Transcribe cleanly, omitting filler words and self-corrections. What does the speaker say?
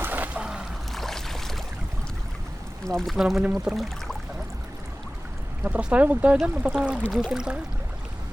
Nabot na naman yung motor mo. Atras tayo, wag tayo dyan. Baka higupin tayo.